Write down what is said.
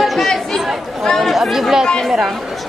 Объявляет номера.